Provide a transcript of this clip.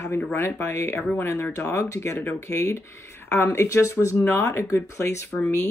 Having to run it by everyone and their dog to get it okayed. It just was not a good place for me.